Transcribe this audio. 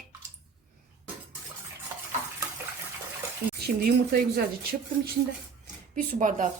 Şimdi yumurtayı güzelce çırptım içinde. Bir su bardağı.